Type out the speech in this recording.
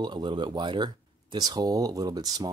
A little bit wider. This hole a little bit smaller.